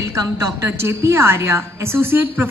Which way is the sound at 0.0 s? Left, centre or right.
Right.